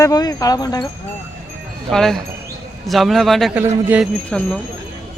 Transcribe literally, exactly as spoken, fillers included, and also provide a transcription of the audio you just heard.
भाऊ हे काळा पांढरा का? काळ्या जांभळ्या पांढऱ्या कलरमध्ये आहेत मित्रांनो.